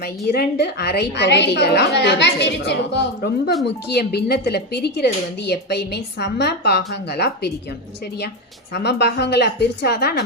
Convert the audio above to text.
இரண்டு அரை பகுதிகளாக பிரிச்சிருக்கிறோம். ரொம்ப முக்கியம், பின்னத்துல பிரிக்கிறது வந்து எப்பயுமே சம பாகங்களா பிரிக்கணும். சரியா? சம பாகங்களா பிரிச்சாதான்.